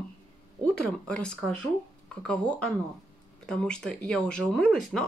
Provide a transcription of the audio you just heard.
Утром расскажу, каково оно. Потому что я уже умылась, но